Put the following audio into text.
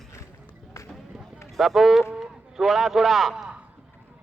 बापू 16-16.